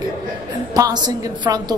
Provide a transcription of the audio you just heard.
And passing in front of